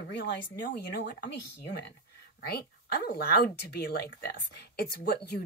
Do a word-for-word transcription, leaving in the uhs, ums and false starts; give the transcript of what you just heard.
Realize, no, you know what? I'm a human, right? I'm allowed to be like this. It's what you